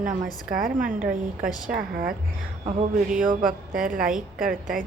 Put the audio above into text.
नमस्कार मंडळी, कशा आहात? अहो, व्हिडिओ बघताय, लाईक करताय.